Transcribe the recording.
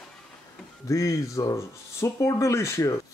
These are super delicious.